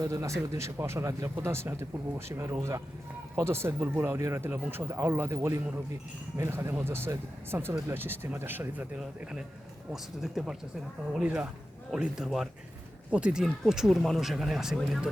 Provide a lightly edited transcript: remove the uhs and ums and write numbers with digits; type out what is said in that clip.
নাসিরুদ্দিন শেখ পাশা রাদিল্লাহ প্রধান স্নেহতে পূর্ব পশ্চিমের রোজা হজরত সৈয়দ বুলবুল আউলিয়া রাদিল্লাহ বংশ আউল্লাদে ওলি মুরব্বী মেন খাদেম হজরত সৈয়দ শামসুদ্দিন চিশতি মাজার শরীফ রাদিল্লাহ এখানে অবস্থিত। দেখতে পাচ্ছেন আপনারা অলিরা অলির দরবার। প্রতিদিন প্রচুর মানুষ এখানে আসে অলির দরবার।